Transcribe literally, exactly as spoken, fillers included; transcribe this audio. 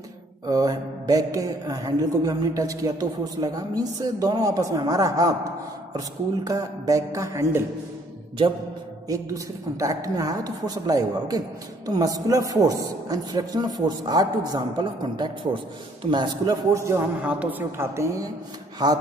Bag के handle को भी हमने टच किया तो फोर्स लगा। मीन्स दोनों आपस में, हमारा हाथ और स्कूल का बैग का हैंडल जब एक दूसरे के कॉन्टैक्ट में आया तो फोर्स अप्लाई हुआ। ओके, तो muscular force and frictional force are two example of contact force. तो मस्कुलर फोर्स जो हम हाथों से उठाते हैं, हाथ।